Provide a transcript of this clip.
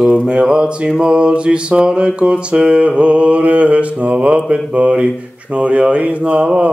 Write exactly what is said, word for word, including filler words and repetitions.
Մեղաց իմոց զիս ալեկոծե, որ ես նավապետ բարի, շնորհեա ինձ նավա։